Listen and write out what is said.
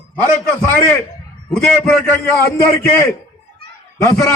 మరొకసారి హృదయపూర్వకంగా అందరికీ దసరా.